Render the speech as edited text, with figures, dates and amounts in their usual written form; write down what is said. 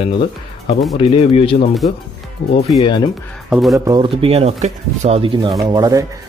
പറയുന്നത്. അപ്പം റിലേ ഉപയോഗിച്ച് നമുക്ക് ഓഫ് ചെയ്യാനും അതുപോലെ പ്രവർത്തിപ്പിക്കാനും ഒക്കെ സാധിക്കുന്നതാണ്. വളരെ